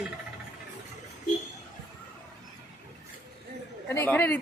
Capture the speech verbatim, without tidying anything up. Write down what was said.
মানে এখানে।